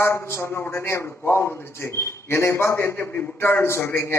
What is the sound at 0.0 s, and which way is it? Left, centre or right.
A man's voice, left.